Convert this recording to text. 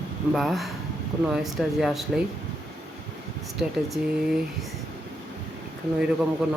বা কোনো স্ট্র্যাটেজি আসলেই, স্ট্র্যাটেজি কোনো এরকম কোনো।